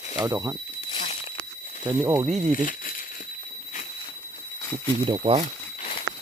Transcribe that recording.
เอาดอกหั้น แต่นี่ออกดีดีเด้ ทุกปีดอกว่า